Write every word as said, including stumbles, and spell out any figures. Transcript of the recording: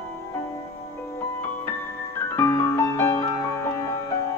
(no speech)